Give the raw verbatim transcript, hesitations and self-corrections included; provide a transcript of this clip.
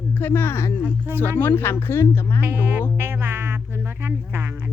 เคยมาอัน เคยมา สวดมนต์ข้ามคืนก็มา แต่ ดู แต่ว่าเพิ่นบ่ทันสร้างอัน